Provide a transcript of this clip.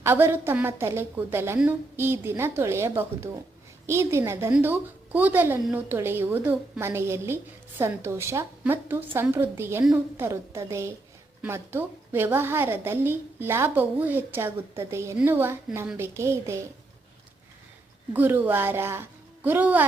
ಅವರು ತಮ್ಮ ತಲೆ ಕೂದಲನ್ನು ಈ ದಿನ ತೊಳೆಯಬಹುದು. ಈ ದಿನದಂದು ಕೂದಲನ್ನು ತೊಳೆಯುವುದು ಮನೆಯಲ್ಲಿ ಸಂತೋಷ ಮತ್ತು ಸಮೃದ್ಧಿಯನ್ನು ತರುತ್ತದೆ ಮತ್ತು ವ್ಯವಹಾರದಲ್ಲಿ ಲಾಭವೂ ಹೆಚ್ಚಾಗುತ್ತದೆ ಎನ್ನುವ ನಂಬಿಕೆ ಇದೆ. ಗುರುವಾರ.